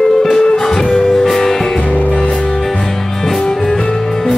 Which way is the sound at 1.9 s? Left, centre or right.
Left.